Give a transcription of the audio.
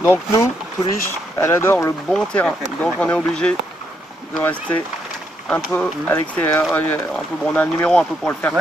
Donc nous, Pouliche, elle adore le bon terrain. Donc on est obligé de rester un peu à l'extérieur, un peu, bon, on a un numéro un peu pour le faire.